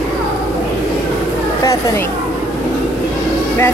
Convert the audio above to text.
Bethany.